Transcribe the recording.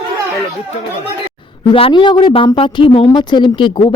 রানীনগরে বামপ্রার্থী Mohammad সেলিমকে গো।